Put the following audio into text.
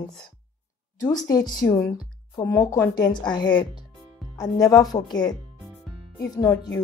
Do stay tuned for more content ahead, and never forget, if not you,